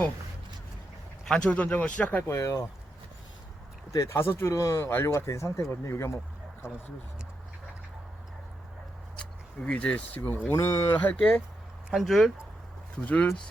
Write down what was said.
반철 전정을 시작할 거예요. 그때 5줄은 완료가 된 상태거든요. 여기 한번 가면서 찍어주세요. 여기 이제 지금 오늘 할 게 한 줄, 두 줄,